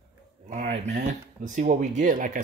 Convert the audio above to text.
All right, man. Let's see what we get. Like I